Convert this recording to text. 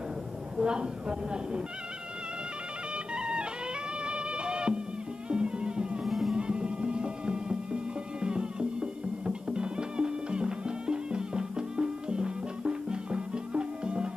Last but not least.